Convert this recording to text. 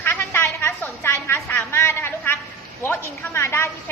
ค้าท่านใดนะคะสนใจนะคะสามารถนะคะลูกค้า walk in เข้ามาได้ที่